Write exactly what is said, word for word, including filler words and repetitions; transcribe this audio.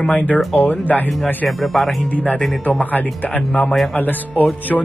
Reminder on dahil nga syempre para hindi natin ito makaligtaan mamayang alas otso.